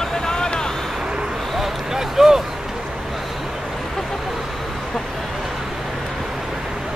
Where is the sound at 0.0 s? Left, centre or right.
Centre.